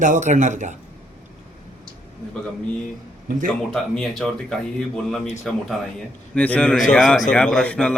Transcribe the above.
दावा करणार का? नाही, बघा, मी इतका मोठा, मी याच्यावरती काहीही बोलणं, मी इतका मोठा नाहीये. नाही सर, ह्या प्रश्नाला.